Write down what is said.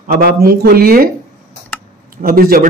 अब आप मुंह खोलिए। अब इस जबड़े।